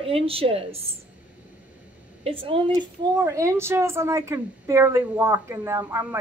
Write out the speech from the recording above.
Inches. It's only 4 inches and I can barely walk in them. I'm